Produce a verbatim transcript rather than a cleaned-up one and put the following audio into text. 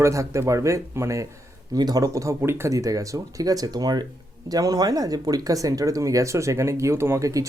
থাকতে পারবে। মানে তুমি ধরো কোথাও পরীক্ষা দিতে গেছো, ঠিক আছে, তোমার যেমন হয় না যে পরীক্ষা সেন্টারে তুমি গেছো, সেখানে গিয়েও তোমাকে কিছু।